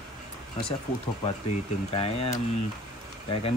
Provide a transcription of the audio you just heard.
Nó sẽ phụ thuộc vào tùy từng cái.